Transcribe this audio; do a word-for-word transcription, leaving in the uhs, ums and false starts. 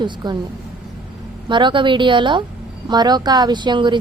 చూసుకోండి. మరొక వీడియోలో మరొక విషయం గురించి.